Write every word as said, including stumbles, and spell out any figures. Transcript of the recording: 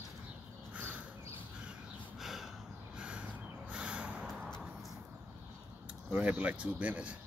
It happened like two minutes.